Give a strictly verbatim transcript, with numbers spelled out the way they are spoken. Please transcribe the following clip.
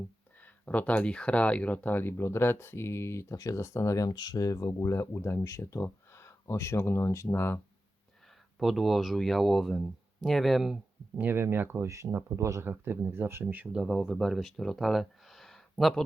Rotali Hra i Rotali Blood Red i tak się zastanawiam, czy w ogóle uda mi się to osiągnąć na podłożu jałowym. Nie wiem, nie wiem, jakoś na podłożach aktywnych zawsze mi się udawało wybarwiać te rotale. Na